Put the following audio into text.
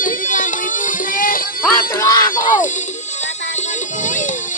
Jadi klambi putih. Ah, aku. Katakan kowe.